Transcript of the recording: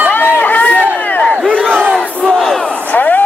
Героям слава!